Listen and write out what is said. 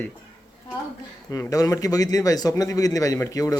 हो का? डबल मटकी बघितली पाहिजे, स्वप्नात बघितली पाहिजे मटकी एवढं.